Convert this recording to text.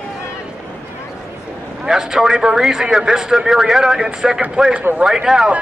That's Tony Barisi of Vista Murrieta in second place, but right now,